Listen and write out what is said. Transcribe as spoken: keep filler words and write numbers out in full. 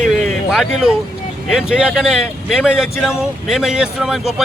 పార్టీలు ఏం చేయకనే మేమే తెచ్చినాము, మేమే చేస్తున్నామని గొప్ప.